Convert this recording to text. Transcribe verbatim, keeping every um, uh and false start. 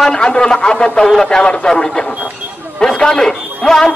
आन्दोलनमा आबद्ध हुन त्यहाँबाट जरुरी देख्नु छ। त्यसकारणले यो।